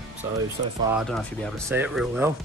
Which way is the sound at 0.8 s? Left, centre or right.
Centre.